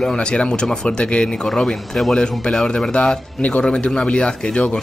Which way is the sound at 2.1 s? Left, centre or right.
Centre.